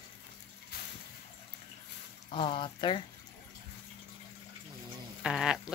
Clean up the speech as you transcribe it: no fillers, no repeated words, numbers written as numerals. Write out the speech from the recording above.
Arthur. Atlas.